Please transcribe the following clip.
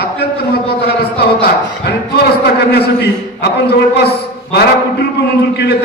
अत्यंत महत्वाचा हा रस्ता होता आणि तो रस्ता करण्यासाठी आपण जवळपास 12 कोटी रुपये मंजूर केले.